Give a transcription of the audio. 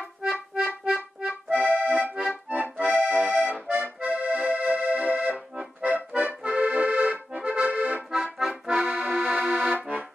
(no speech)